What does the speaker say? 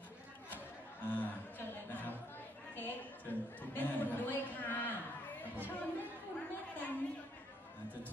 เชิญเลย นะครับ เค้ก เชิญทุกแม่ แม่คุณ นะครับ ด้วยค่ะ ครับผม เชิญแม่คุณแม่แตน จะ